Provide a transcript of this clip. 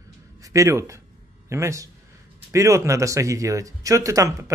Вперед. Понимаешь? Вперед надо шаги делать. Че ты там?